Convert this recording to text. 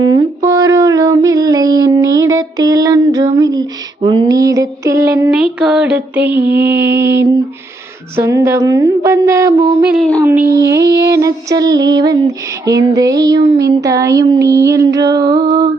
பொருளும் இல்லை என்னிடத்தில் ஒன்றும் இல்லை, உன்னிடத்தில் என்னை கொடுத்தேன். சொந்தம் பந்தமும் எல்லாம் நீயே எனச் சொல்லி வந்து எந்தையும் என் தாயும் நீ என்றோ.